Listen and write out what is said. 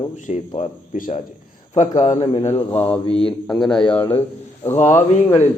ഷെയ്ത്താൻ, പിശാച്. ഫകാന മിനൽ ഗാവീൻ, അങ്ങനെ അയാൾ ഗാവീങ്ങളിൽ.